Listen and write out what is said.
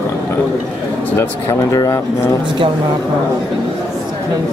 So that's calendar app now. It's calendar app now.